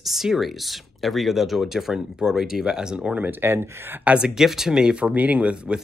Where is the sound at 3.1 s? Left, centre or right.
Right.